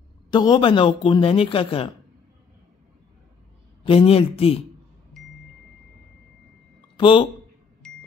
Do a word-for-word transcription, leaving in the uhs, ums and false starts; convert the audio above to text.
Tokobanda kokondane kaka Peniel te, mpo.